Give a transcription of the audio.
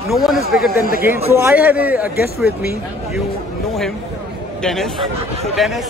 No one is bigger than the game. So I have a guest with me. You know him, Dennis. So Dennis.